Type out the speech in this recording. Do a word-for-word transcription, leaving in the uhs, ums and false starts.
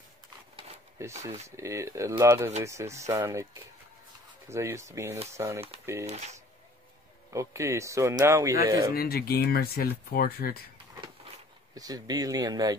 This is a, a lot of this is Sonic, because I used to be in a Sonic phase. Okay, so now we have that is Ninja Gamer self-portrait. This is Beasley and Maggie.